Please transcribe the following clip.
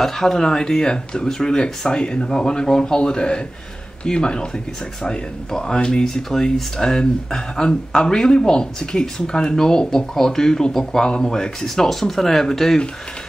I'd had an idea that was really exciting about when I go on holiday. You might not think it's exciting, but I'm easy pleased. And I really want to keep some kind of notebook or doodle book while I'm away, because it's not something I ever do.